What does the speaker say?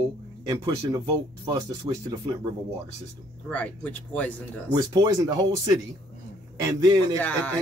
And pushing the vote for us to switch to the Flint River water system. Right, which poisoned us. Which poisoned the whole city. And then